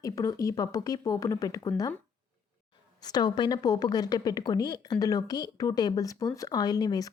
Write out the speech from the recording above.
ఇప్పుడు ఈ పప్పుకి పోపును పెట్టుకుందాం. స్టవ్ పైన పోపు గరిటె పెట్టుకొని అందులోకి 2 టేబుల్ స్పూన్స్ ఆయిల్ని వేసుకుందాం.